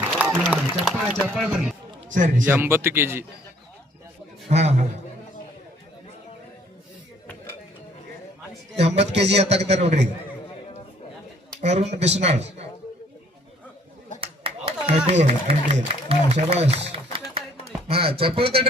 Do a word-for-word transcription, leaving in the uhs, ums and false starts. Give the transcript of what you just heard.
ಹಾ, ಚಪ್ಪಾಳೆ ಚಪ್ಪಾಳೆ ಬರ್ಲಿ. ಸರಿ ಸರಿ. ಎಂಬತ್ತು ಕೆಜಿ. ಹಾ ಹಾ ಎಂಬತ್ತು ಕೆಜಿ ಎತ್ತಾಕತ್ತಾರ ನೋಡ್ರಿ ಈಗ. ಅರುಣ್ ಬಿಸ್ನಾಳ್. ಅಡ್ಡಿ ಇಲ್ಲ, ಅಡ್ಡಿ ಇಲ್ಲ. ಹಾ, ಶಬಾಷ್. ಹಾ, ಚಪ್ಪಾಳೆ ತಟ್ರಿ.